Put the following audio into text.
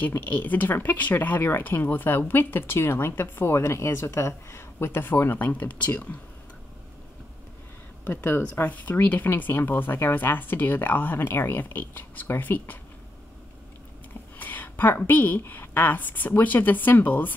Gave me 8. It's a different picture to have your rectangle with a width of 2 and a length of 4 than it is with a width of 4 and a length of 2. But those are three different examples, like I was asked to do, that all have an area of 8 square feet. Part B asks which of the symbols